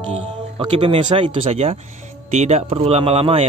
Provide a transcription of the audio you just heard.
Oke pemirsa, itu saja. Tidak perlu lama-lama ya.